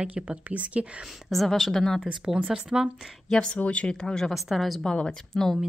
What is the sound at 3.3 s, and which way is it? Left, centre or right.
Speech, left.